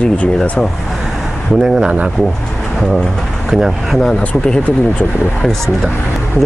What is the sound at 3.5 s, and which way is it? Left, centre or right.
Speech, centre.